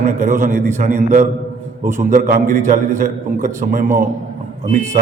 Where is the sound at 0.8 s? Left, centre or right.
Right.